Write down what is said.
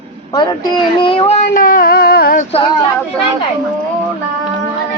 परती निवन सास.